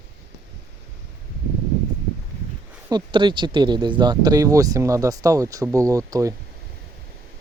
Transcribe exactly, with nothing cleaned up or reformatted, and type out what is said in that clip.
Ну, три чотири десь, да. три вісім треба ставити, щоб було той.